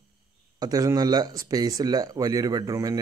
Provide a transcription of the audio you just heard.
അത്യാവശ്യം നല്ല സ്പേസുള്ള വലിയൊരു ബെഡ്റൂം തന്നെ.